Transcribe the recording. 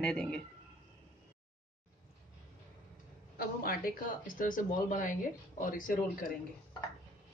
देंगे। अब हम आटे का इस तरह से बॉल बनाएंगे और इसे रोल करेंगे।